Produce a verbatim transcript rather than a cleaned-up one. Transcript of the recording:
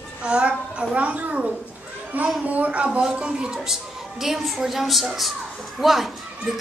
Are around the world know more about computers than for themselves. Why?